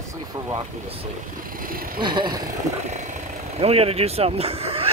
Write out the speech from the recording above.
Sleep for Rocky to sleep. Then we got to do something.